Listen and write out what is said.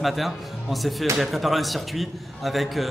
Ce matin, j'avais préparé un circuit avec